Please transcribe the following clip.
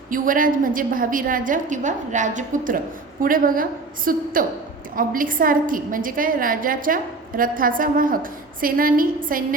युवराज म्हणजे भावी राजा किंवा राजपुत्र. पुढे बघा, सुत्त ऑब्लिक सारथी म्हणजे काय? राजाच्या रथाचा वाहक. सेनानी सैन्य.